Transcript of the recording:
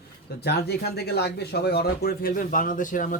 তো যার যেখান থেকে লাগবে সবাই অর্ডার করে ফেলবেন। বাংলাদেশের আমরা।